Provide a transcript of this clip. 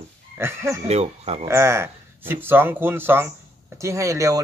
เร็วครับผม 12 คูณ 2 ที่ให้เร็ว